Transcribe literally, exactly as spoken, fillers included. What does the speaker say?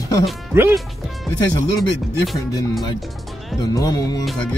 Really? They taste a little bit different than like the normal ones, I guess.